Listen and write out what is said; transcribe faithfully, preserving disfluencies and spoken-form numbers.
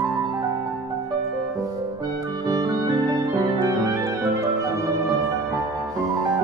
(no speech)